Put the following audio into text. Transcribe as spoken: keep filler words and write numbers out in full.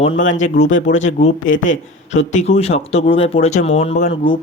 মোহনবাগান যে গ্রুপে পড়েছে, গ্রুপ এতে সত্যি খুবই শক্ত গ্রুপে পড়েছে মোহনবাগান। গ্রুপ।